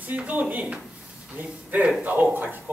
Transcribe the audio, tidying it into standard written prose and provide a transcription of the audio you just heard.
一度にデータを書き込